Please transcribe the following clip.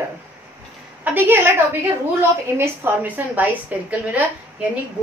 अब देखिए अगला टॉपिक है rule of image formation by spherical mirror, यानी।